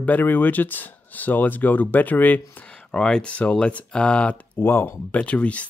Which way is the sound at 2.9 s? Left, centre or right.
Left.